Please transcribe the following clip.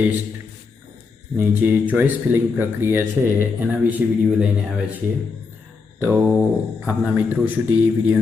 ટેસ્ટની જે choice feeling પ્રક્રિયા છે એના વિશે વિડીયો લઈને આવ્યા છીએ. તો આપના મિત્રો સુધી વિડીયો.